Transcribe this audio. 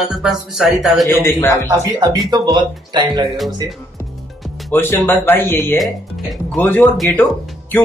के पास सारी ताकत ये देखना अभी तो बहुत टाइम लगेगा उसे। क्वेश्चन बस भाई यही है, गोजो और गेटो क्यों?